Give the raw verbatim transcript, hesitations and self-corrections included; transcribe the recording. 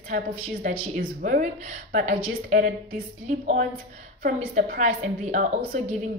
Type of shoes that she is wearing, but I just added these slip-ons from Mister Price, and they are also giving.